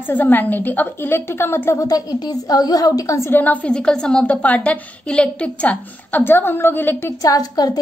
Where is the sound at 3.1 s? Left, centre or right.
Left.